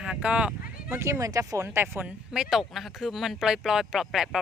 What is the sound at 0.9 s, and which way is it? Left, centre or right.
Speech, right.